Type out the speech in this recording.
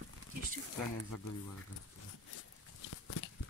Jeszcze. Ten jak zagoliła elegancko.